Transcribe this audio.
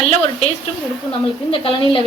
நல்ல ஒரு டேஸ்ட்டும் கொடுக்கும் நம்மளுக்கு இந்த கழனியில்.